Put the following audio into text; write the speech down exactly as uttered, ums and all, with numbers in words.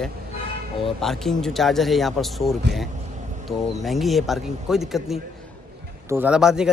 और पार्किंग जो चार्जर है यहाँ पर सौ रुपये है, तो महंगी है पार्किंग, कोई दिक्कत नहीं। तो ज़्यादा बात नहीं।